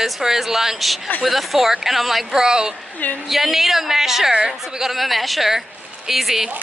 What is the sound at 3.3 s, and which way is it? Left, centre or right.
A woman's voice, centre.